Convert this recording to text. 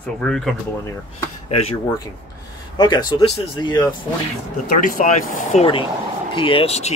Feel very comfortable in here as you're working. Okay, so this is the 3540 PST.